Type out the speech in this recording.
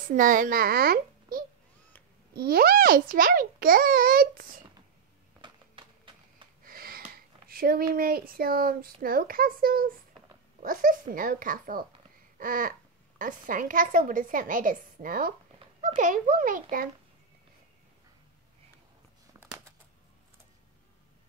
Snowman. Yes, very good. Should we make some snow castles? What's a snow castle? A sandcastle, but is it made of snow? Okay, we'll make them.